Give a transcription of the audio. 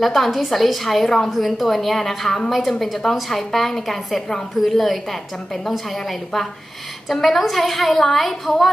แล้วตอนที่สาลี่ใช้รองพื้นตัวนี้นะคะ ไม่จำเป็นจะต้องใช้แป้งในการเซตรองพื้นเลย แต่จำเป็นต้องใช้อะไรรู้ป่ะ จำเป็นต้องใช้ไฮไลท์เพราะว่า